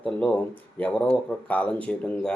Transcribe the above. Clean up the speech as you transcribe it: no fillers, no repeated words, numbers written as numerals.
లో ఎవరో ఒకరు కాలం చేయటం.